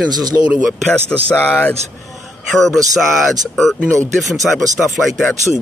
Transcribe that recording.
Is loaded with pesticides, herbicides, you know, different type of stuff like that too.